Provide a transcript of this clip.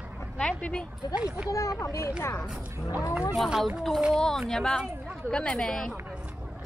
来，B B，哥哥你不坐在他旁边一下？哇，好多哦，你要不要跟妹妹？